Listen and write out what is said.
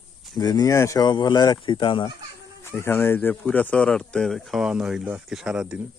যে নিয়ে এসে অবহেলায় রাখছি তা না, এখানে এই যে পুরা চরার্থের খাওয়ানো হইলো আজকে সারাদিন।